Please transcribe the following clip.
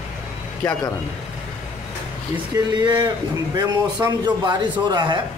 क्या कारण है? इसके लिए बेमौसम जो बारिश हो रहा है।